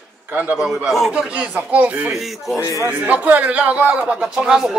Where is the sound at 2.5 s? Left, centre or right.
Left.